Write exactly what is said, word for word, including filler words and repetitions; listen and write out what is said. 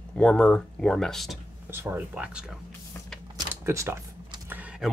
Warmer, warmest, as far as blacks go. Good stuff. And